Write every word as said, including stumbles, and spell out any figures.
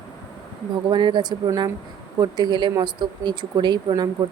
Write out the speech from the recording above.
ভগবানের কাছে প্রণাম করতে গেলে মস্তক নিচু করেই প্রণাম করতে।